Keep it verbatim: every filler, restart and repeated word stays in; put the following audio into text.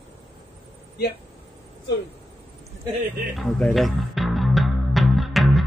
Yep. Sorry. Not bad, eh?